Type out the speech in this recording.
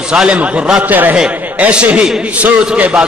जालिम गुर्राते रहे। ऐसे ही सूद के।